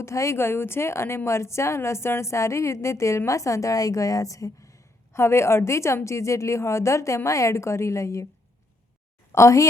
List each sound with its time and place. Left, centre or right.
0.0 s a woman's voice: left
9.3 s a woman's voice: left